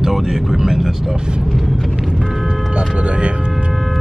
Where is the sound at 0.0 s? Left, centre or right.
Centre.